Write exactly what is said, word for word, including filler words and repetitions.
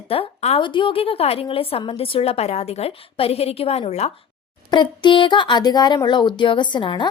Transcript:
ഔദ്യോഗിക കാര്യങ്ങളെ സംബന്ധിച്ചുള്ള പരാതികൾ പരിഹരിക്കുവാനുള്ള പ്രത്യേക അധികാരമുള്ള ഉദ്യോഗസ്ഥനാണ്.